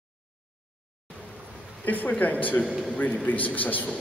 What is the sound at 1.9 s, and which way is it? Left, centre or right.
Speech, left.